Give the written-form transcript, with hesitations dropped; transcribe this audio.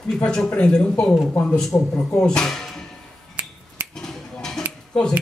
Mi faccio prendere un po' quando scopro cose.